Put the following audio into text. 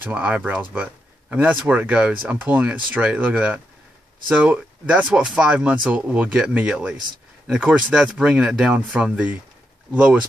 To my eyebrows, but I mean, that's where it goes. I'm pulling it straight. Look at that. So that's what 5 months will get me at least. And of course, that's bringing it down from the lowest.